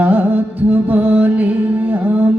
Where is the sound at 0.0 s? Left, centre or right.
Right.